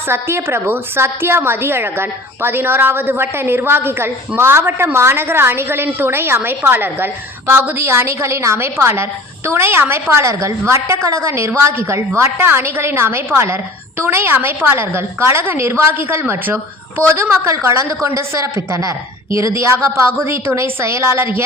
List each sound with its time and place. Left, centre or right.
0.1 s a woman's voice: right
10.1 s a woman's voice: right
17.4 s a woman's voice: right